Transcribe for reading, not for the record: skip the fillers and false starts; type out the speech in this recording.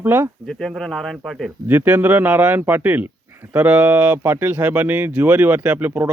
आपलं? जितेंद्र नारायण पाटील. जितेंद्र नारायण पाटील. तर पाटील साहेबांनी जिवारीवरती आपले प्रोडक्ट.